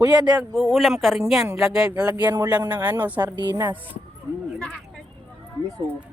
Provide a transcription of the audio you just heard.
Kuya, ulam ka rin yan. Lagyan mo lang ng ano, sardinas. Miso.